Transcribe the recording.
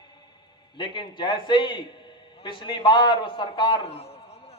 लेकिन जैसे ही पिछली बार वो सरकार।